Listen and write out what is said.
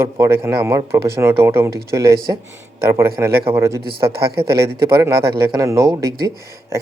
পর এখানে আমার প্রফেশন অটোমেটিক চলে এসেছে। তারপর এখানে লেখাপড়া যদি থাকে তাহলে দিতে পারে, না থাকলে এখানে নো ডিগ্রি।